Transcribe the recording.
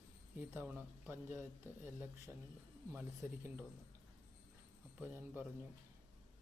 ഈ തവണ പഞ്ചായത്ത് ഇലക്ഷനിൽ മത്സരിക്കുന്നുണ്ടോയെന്ന്. അപ്പോൾ ഞാൻ പറഞ്ഞു.